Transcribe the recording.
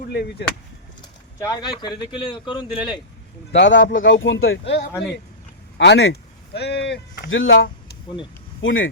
कुठले विचार. चार गाय खरेदी केले करून दिलेले आहे. दादा, आपलं गाव कोणतं आहे? आणि आणे, जिल्हा? पुणे. पुणे.